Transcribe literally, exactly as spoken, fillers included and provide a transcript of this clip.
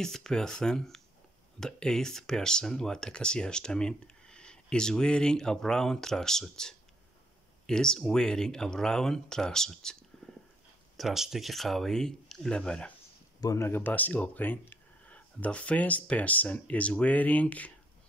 Eighth person, the eighth person واتە کەسی هەشتەمین، is wearing a brown tracksuit. Is wearing a brown tracksuit. Tracksuit ێکی قاوەیی لەبەرە. بۆ نەگە باسی ئەوە بکەین. The first person is wearing.